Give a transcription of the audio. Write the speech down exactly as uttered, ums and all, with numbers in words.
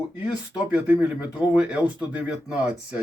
І сто п'ятиміліметровий Л сто дев'ятнадцять.